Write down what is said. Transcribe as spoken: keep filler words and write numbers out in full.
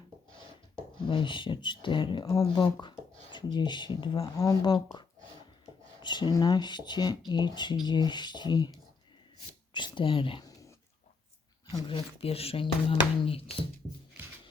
dwadzieścia cztery obok, trzydzieści dwa obok, trzynaście i trzydzieści cztery. Także w pierwszej nie mamy nic.